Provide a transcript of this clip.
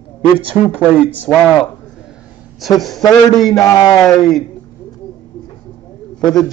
We have two plates. Wow. To 39 for the